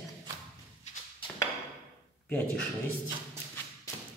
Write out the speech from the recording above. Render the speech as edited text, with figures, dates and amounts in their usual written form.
5,6.